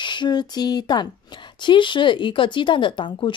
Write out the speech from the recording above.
吃鸡蛋。其实一个鸡蛋的胆固